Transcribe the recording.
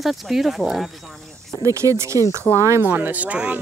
That's beautiful. The kids can climb on this tree.